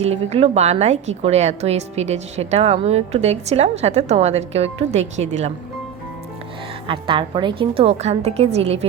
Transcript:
জিলিপিগুলো বানায় কি করে এত স্পিডে, সেটাও আমিও একটু দেখছিলাম, সাথে তোমাদেরকেও একটু দেখিয়ে দিলাম। আর তারপরে কিন্তু ওখান থেকে জিলিপি।